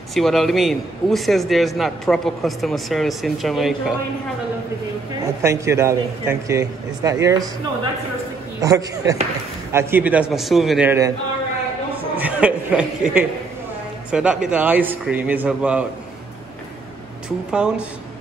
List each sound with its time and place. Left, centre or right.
0.1 s a man's voice: centre
5.2 s a man's voice: centre
8.5 s a man's voice: centre
12.2 s a man's voice: centre
17.5 s a man's voice: centre